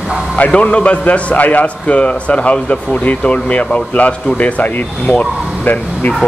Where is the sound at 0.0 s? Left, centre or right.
Centre.